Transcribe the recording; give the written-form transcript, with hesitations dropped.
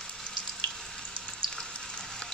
(no speech)